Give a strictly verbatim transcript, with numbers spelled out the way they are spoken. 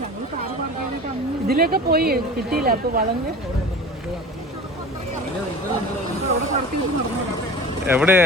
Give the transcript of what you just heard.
ഇതിലൊക്കെ പോയി കിട്ടിയില്ല, അപ്പൊ വളഞ്ഞ്. എവിടെ?